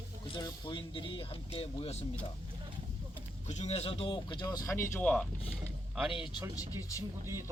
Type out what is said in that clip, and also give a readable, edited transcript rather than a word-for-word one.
그들 부인들이 함께 모였습니다. 그 중에서도 그저 산이 좋아, 아니 솔직히 친구들이.